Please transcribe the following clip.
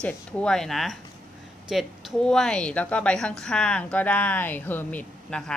7ถ้วยนะ7ถ้วยแล้วก็ใบข้างๆก็ได้ Hermit นะคะ